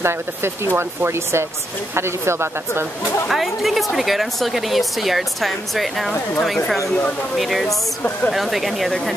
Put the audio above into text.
Tonight with a 51.46. How did you feel about that swim? I think it's pretty good. I'm still getting used to yards times right now, coming from meters. I don't think any other country.